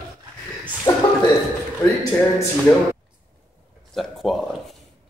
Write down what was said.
Stop it! Are you Tarantino? It's that quad.